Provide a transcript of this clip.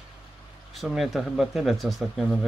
W sumie to chyba tyle, co ostatnio nowego.